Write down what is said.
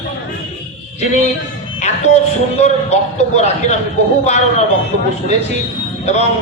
যিনি এত সুন্দর বক্তব্য রাখেন, আমি বহুবার ওনার বক্তব্য শুনেছি এবং।